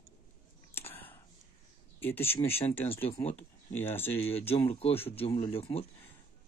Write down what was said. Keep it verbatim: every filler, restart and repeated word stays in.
ये मे सेंटेंस लिखमुत, यह हसा यह जुमल, कोशुर जुमल लिखमुत।